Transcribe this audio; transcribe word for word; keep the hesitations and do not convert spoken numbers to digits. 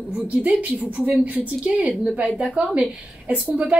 Vous guider, puis vous pouvez me critiquer et ne pas être d'accord, mais est-ce qu'on peut pas